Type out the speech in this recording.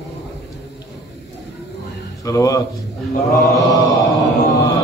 صلوات.